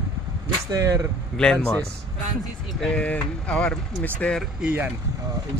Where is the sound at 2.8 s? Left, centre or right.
Centre.